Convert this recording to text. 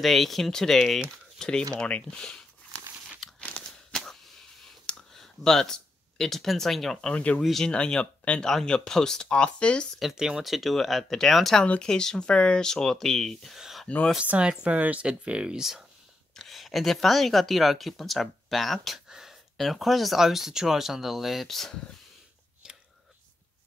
Today came today morning. But it depends on your region, on your post office. If they want to do it at the downtown location first or the north side first, it varies. And they finally got the $3 coupons are back. And of course, it's always the $2 on the lips.